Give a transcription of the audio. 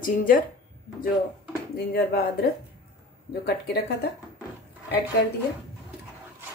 Ginger बा अदरक जो कट के रखा था ऐड कर दिया।